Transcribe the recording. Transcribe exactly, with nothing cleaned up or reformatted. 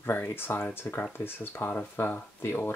Very excited to grab this as part of uh, the order.